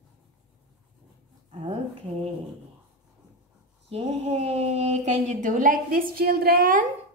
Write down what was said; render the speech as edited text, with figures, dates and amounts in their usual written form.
Okay. Yay! Can you do like this, children?